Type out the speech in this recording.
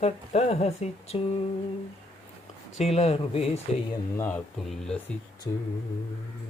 തട്ടഹസിച്ചു, ചിലർ വേശ്യയെന്നാർത്തുല്ലസിച്ചു.